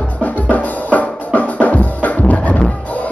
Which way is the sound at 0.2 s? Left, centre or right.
Left.